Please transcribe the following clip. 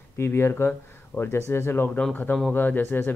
PVR का। और जैसे जैसे लॉकडाउन ख़त्म होगा, जैसे जैसे।